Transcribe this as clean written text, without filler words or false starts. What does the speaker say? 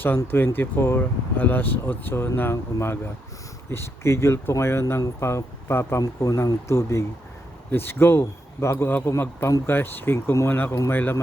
2024, alas 8 ng umaga. Schedule po ngayon ng papam ko ng tubig. Let's go! Bago ako mag-pump guys, checking ko muna kung may laman.